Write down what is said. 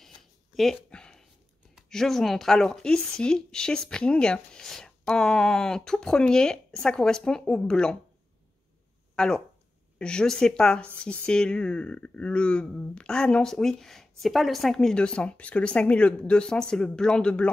Et je vous montre. Alors ici, chez Spring, en tout premier, ça correspond au blanc. Alors, je sais pas si c'est le... Ah non, oui, c'est pas le 5200, puisque le 5200, c'est le blanc de blanc.